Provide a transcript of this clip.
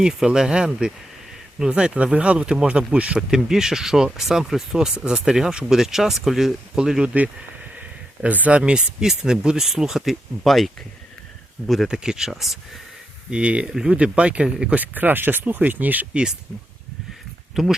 Міфи, легенди. Ну, знаєте, навигадувати можна будь-що. Тим більше, що сам Христос застерігав, що буде час, коли люди замість істини будуть слухати байки. Буде такий час. І люди байки якось краще слухають, ніж істину. Тому